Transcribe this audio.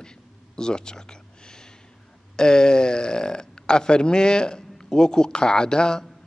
زۆر چاکە. ئەفەرمێ وەکو قاعدە.